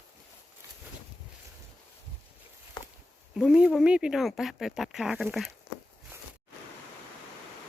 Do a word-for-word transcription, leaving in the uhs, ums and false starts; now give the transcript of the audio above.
บ่มีบ่มีพี่น้องไปไปตัดขากันกะ